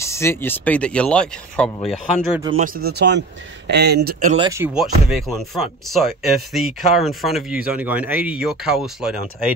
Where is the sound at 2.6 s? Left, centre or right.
Right.